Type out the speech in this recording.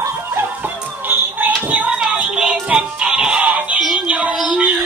We wish you a Merry Christmas and a Happy New Year.